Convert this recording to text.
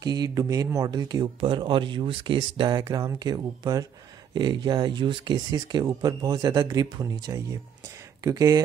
की domain model के ऊपर और use case diagram के ऊपर या यूज़ केसेस के ऊपर बहुत ज़्यादा ग्रिप होनी चाहिए, क्योंकि।